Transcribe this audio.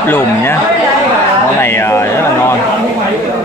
Lùm nhá. Món này rất là ngon.